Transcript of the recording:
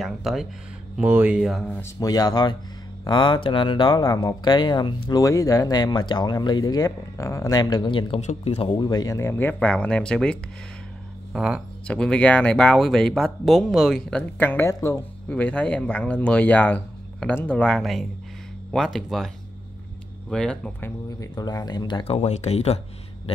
Nhận tới 10 giờ thôi. Đó, cho nên đó là một cái lưu ý để anh em mà chọn âm ly để ghép. Đó, anh em đừng có nhìn công suất tiêu thụ quý vị, anh em ghép vào anh em sẽ biết. Đó, Cerwin Vega này bao quý vị bass 40 đánh căng đét luôn. Quý vị thấy em vặn lên 10 giờ đánh đô la này quá tuyệt vời. VS120 quý vị, đô la này em đã có quay kỹ rồi.